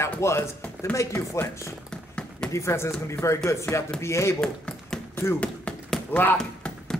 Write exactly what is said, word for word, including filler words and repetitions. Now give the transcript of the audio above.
That was to make you flinch. Your defense is gonna be very good, so you have to be able to block.